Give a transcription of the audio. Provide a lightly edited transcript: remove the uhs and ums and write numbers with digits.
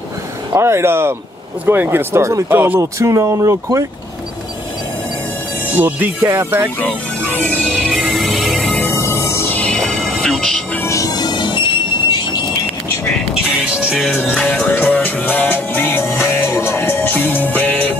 All right, let's go ahead and get it started. Let me throw a little tune on real quick. A little decaf action. Future. Bitch, chillin' at the parking lot, leave mad. Too bad.